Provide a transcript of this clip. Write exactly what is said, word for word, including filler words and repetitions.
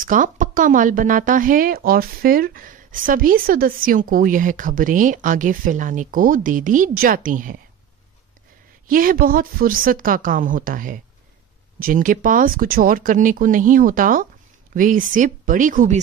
उसका पक्का माल बनाता है और फिर सभी सदस्यों को यह खबरें आगे फैलाने को दे दी जाती हैं। यह बहुत फुर्सत का काम होता है। जिनके पास कुछ और करने को नहीं होता वे इसे बड़ी खूबी।